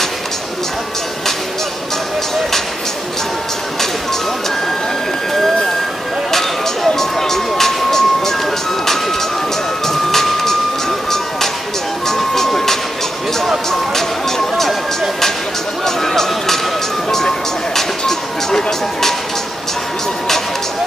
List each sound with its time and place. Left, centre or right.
7.0 s vehicle: centre
9.8 s music: centre
12.2 s vehicle: centre
15.8 s music: centre
17.7 s music: centre